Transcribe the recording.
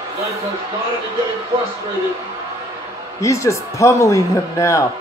Naito's got to be getting frustrated. He's just pummeling him now.